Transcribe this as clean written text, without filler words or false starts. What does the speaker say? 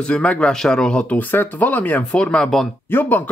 Megvásárolható szett valamilyen formában jobban.